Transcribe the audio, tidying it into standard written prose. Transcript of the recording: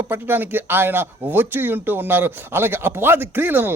పెట్టడానికి ఆయన వచ్చి ఉంటూ ఉన్నారు. అలాగే అపవాది క్రియలను.